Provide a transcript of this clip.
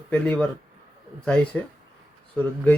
પહેલી વાર જાય છે સુરત ગઈ.